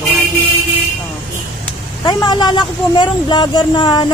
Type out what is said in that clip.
Oh. Tay, maalala ko po, merong vlogger na.